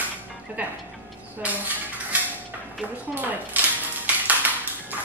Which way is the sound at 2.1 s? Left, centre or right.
Right.